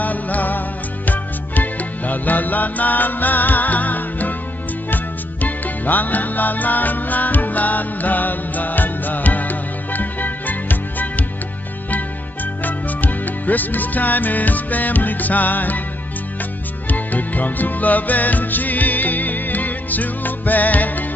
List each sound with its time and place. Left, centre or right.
0.0 s music: left
12.6 s music: left
16.9 s music: left